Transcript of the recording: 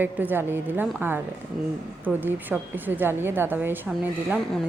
একটু জ্বালিয়ে দিলাম, আর প্রদীপ সব কিছু জ্বালিয়ে দাদাভাইয়ের সামনে দিলাম। উনি।